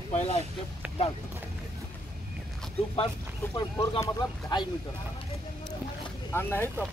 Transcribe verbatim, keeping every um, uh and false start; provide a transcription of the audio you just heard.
पहला स्टेप डाल सकते हैं। Two point two point four का मतलब ढाई मीटर का, और नहीं तो।